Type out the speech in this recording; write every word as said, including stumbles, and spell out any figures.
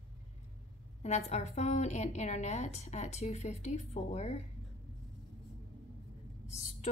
And that's our phone and internet at two fifty-four.